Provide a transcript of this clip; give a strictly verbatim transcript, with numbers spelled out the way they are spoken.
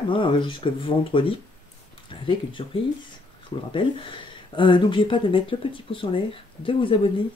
Hein, jusque vendredi, avec une surprise, je vous le rappelle. Euh, n'oubliez pas de mettre le petit pouce en l'air, de vous abonner.